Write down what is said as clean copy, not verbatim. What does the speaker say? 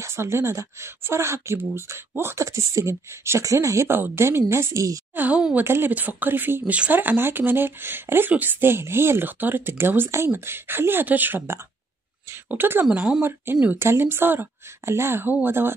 يحصل لنا ده؟ فرحك يبوظ واختك تتسجن، شكلنا هيبقى قدام الناس إيه؟ هو ده اللي بتفكري فيه؟ مش فارقه معاكي منال؟ قالت له تستاهل، هي اللي اختارت تتجوز ايمن، خليها تشرب بقى. وبتطلب من عمر انه يكلم ساره، قال لها هو ده وقت.